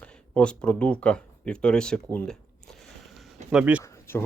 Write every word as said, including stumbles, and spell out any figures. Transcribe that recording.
Постпродувка півтори секунди. На більш цього.